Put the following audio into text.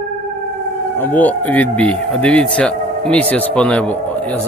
Або відбій. А дивіться, місяць по небу. Я